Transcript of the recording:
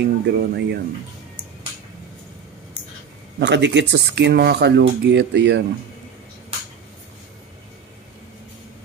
Ingrown, ayan. Nakadikit sa skin mga kalugit, ayan.